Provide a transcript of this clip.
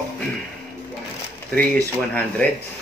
3 is 100.